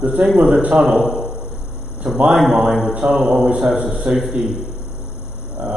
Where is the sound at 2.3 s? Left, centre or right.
Centre; by 4.2 s right.